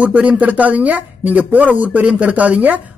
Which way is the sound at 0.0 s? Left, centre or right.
Right.